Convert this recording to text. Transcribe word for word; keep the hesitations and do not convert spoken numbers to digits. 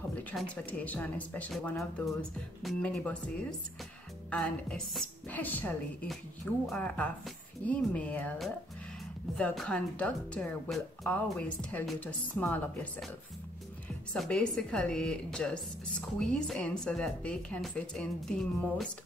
Public transportation, especially one of those minibuses, and especially if you are a female, the conductor will always tell you to small up yourself. So basically just squeeze in so that they can fit in the most.